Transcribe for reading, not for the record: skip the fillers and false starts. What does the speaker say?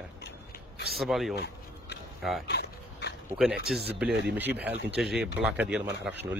في الصبليون. هاي وكنعتز بلادي، ماشي بحالك انت جايب بلاكه ديال ما نعرف شنو.